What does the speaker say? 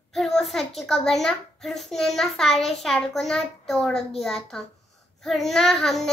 फिर वो सच्ची कबर ना, फिर उसने ना सारे शहर को ना तोड़ दिया था। फिर ना हमने।